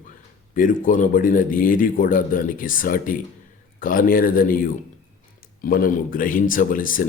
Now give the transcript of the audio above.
పేర్కొనబడినది ఏది కూడా దానికి సాటి కానేరదనియు మనము గ్రహించవలసిన.